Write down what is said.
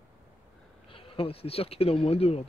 C'est sûr qu'il y en a au moins deux là.